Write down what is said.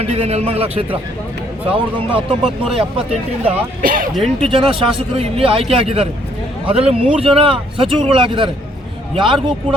ಕಂಡಿದೆ ನೆಲಮಂಗಲ ಕ್ಷೇತ್ರ. 1978ರಿಂದ 8 ಜನ ಶಾಸಕರು ಇಲ್ಲಿ ಆಯ್ಕೆಯಾಗಿದ್ದಾರೆ. ಅದರಲ್ಲಿ 3 ಜನ ಸಚಿವರುಗಳಾಗಿದ್ದಾರೆ. ಯಾರಿಗೂ ಕೂಡ.